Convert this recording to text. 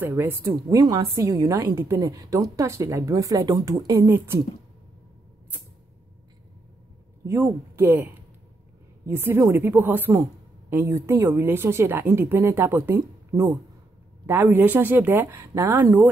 Arrest too. We want to see you. You're not independent. Don't touch the Liberian flag. Don't do anything. You get, you sleeping with the people husband, and you think your relationship that independent type of thing? No. That relationship there, now I know.